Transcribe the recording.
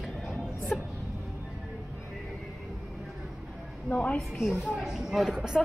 No ice cream. Oh,